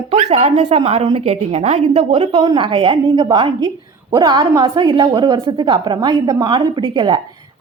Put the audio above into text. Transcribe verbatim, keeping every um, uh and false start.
எப்போ சேட்னஸாக மாறும்னு கேட்டிங்கன்னா, இந்த ஒரு பவுன் நகையை நீங்கள் வாங்கி ஒரு ஆறு மாதம் இல்லை ஒரு வருஷத்துக்கு அப்புறமா இந்த மாடல் பிடிக்கலை.